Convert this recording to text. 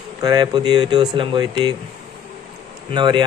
കുറേ പുതിയ യൂട്യൂബേഴ്സെല്ലാം പോയിട്ട് എന്താ പറയുക.